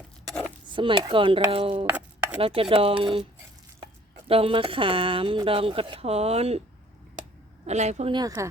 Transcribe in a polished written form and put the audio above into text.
สมัยก่อนเราจะดองมะขาม ดองกระท้อน อะไรพวกเนี้ยค่ะ